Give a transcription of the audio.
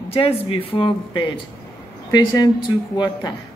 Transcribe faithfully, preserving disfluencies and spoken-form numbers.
Just before bed, patient took water.